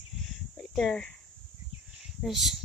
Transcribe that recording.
Right there. There's